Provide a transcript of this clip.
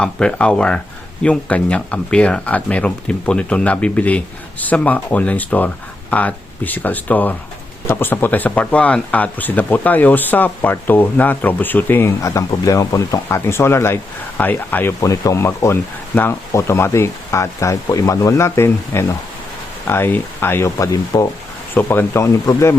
Ampere hour yung kanyang ampere, at mayroon din po nito nabibili sa mga online store at physical store. Tapos na po tayo sa part 1 at proceed na po tayo sa part 2 na troubleshooting. At ang problema po nitong ating solar light ay ayaw po nitong mag-on ng automatic, at kahit po i-manual natin, ay ayaw pa din po. So pag ganito ang inyong problema,